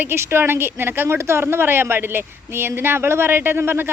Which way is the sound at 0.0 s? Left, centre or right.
Right.